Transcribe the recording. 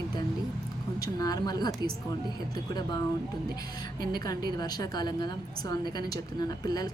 కొంచెం నార్మల్గా తీసుకోండి, హెల్త్ కూడా బాగుంటుంది. ఎందుకంటే ఇది వర్షాకాలం కదా, సో అందుకని చెప్తున్నాను. పిల్లలకి.